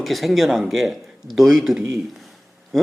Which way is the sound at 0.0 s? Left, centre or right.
Centre.